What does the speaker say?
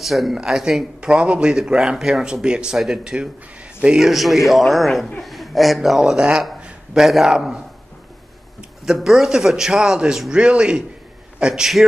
And I think probably the grandparents will be excited too. They usually are, and all of that. But the birth of a child is really a cheer.